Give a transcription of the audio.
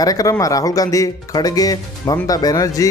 કાર્યક્રમમાં રાહુલ ગાંધી, ખડગે, મમતા બેનર્જી.